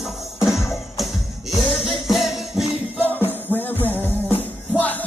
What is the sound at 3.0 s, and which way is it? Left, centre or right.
Music, left.